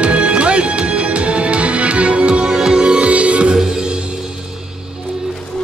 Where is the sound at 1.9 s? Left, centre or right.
Right.